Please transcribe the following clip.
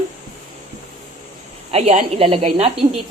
Ayan, ilalagay natin dito.